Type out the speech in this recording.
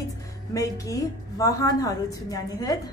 Մեկի Վահան Հարությունյանի հետ։